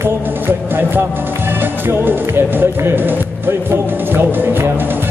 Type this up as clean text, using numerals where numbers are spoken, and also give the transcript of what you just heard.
风春开放，秋天的月为风秋明亮。